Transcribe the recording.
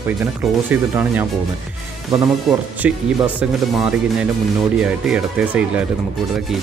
അപ്പോൾ ഇതിനെ ക്രോസ് ചെയ്തിട്ടാണ് ഞാൻ പോകുന്നത്. അപ്പോൾ നമുക്ക് കുറച്ച് ഈ ബസ് അങ്ങോട്ട് മാറി കഴിഞ്ഞാൽ അതിന്റെ മുന്നോടിയായിട്ട് ഇടത്തെ സൈഡിലായിട്ട് നമുക്ക് ഇവിടുത്തെ.